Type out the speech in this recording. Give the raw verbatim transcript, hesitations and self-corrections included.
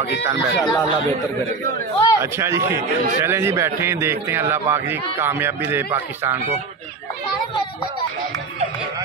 पाकिस्तान बैठे। इंशाअल्लाह अल्लाह बेहतर करेगा। अच्छा जी, चलें जी, बैठे हैं, देखते हैं, अल्लाह पाक जी कामयाबी दे पाकिस्तान को।